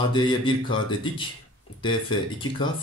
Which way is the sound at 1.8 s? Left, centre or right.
Centre.